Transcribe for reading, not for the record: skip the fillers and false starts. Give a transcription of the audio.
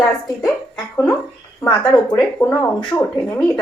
গ্লাসটিতে এখনো মাথার ওপরে কোনো অংশ ওঠেনি। আমি এটা।